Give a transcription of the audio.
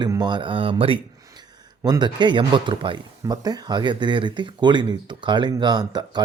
ಮರಿ ಒಂದಕ್ಕೆ 80 ರೂಪಾಯಿ. ಮತ್ತು ಹಾಗೆ ಅದೇ ರೀತಿ ಕೋಳಿನೂ ಇತ್ತು, ಕಾಳಿಂಗ ಅಂತ.